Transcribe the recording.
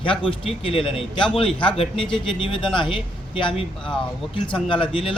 ह्या गोष्टी केलेल्या नाही. त्यामुळे ह्या घटनेचे जे निवेदन आहे ते आम्ही वकील संघाला दिलेलं.